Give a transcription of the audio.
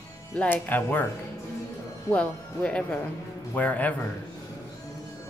Like. At work. Well, wherever. Wherever.